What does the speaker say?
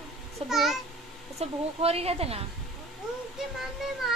उसे भूख हो रही है ना। उनकी मम्मी।